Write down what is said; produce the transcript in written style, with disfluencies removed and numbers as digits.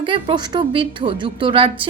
প্রশ্নবিদ্ধ যুক্তরাজ্যে।